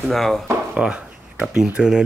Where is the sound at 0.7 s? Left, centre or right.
Centre.